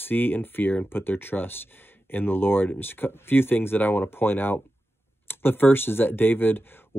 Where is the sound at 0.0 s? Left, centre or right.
Left.